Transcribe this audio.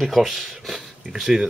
Because you can see that.